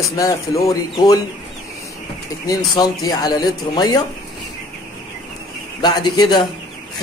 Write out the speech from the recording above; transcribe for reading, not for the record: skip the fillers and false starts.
اسمها فلوريكول 2 سم على لتر مية. بعد كده.